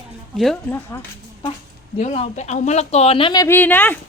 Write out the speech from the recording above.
เยอะนะคะไปเดี๋ยวเราไปเอามะละกอนะแม่พีนะ